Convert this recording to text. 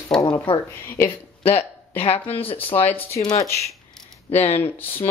Falling apart. If that happens, it slides too much, then